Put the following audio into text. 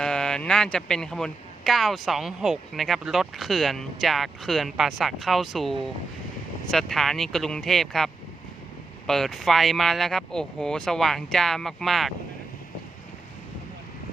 น่าจะเป็นขบวน 926 นะครับ รถเขื่อนจากเขื่อนป่าสักเข้าสู่ สถานีกรุงเทพครับ เปิดไฟมาแล้วครับ โอ้โห สว่างจ้ามากๆ